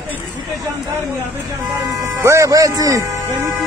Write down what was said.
Uite jandarmii, aveți jandarmii. Băi, băieții!